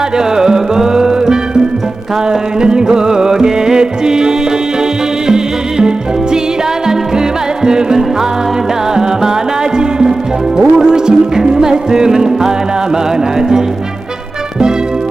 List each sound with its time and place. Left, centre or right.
0.2 s music: centre
7.6 s music: centre
9.7 s music: centre